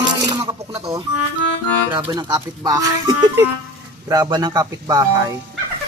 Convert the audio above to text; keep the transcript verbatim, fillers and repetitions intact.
Yung mga kapok na to. Grabe ng kapitbahay. Grabe ng kapitbahay.